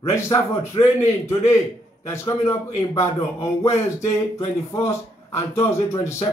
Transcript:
Register for training today that's coming up in Ibadan on Wednesday 21st and Thursday 22nd.